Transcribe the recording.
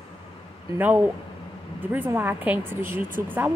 No, the reason why I came to this YouTube is I